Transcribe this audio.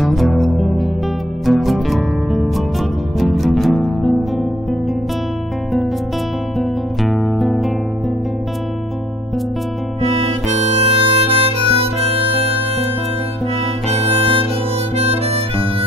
(no speech)